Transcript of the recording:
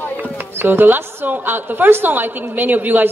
So the last song, the first song, I think many of you guys.